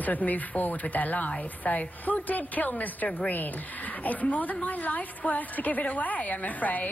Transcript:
Sort of move forward with their lives. So, who did kill Mr. Green? It's more than my life's worth to give it away, I'm afraid.